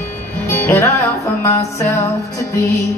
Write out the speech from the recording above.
And I offer myself to thee.